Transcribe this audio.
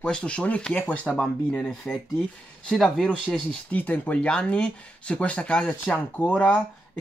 Questo sogno, chi è questa bambina in effetti, se davvero sia esistita in quegli anni, se questa casa c'è ancora.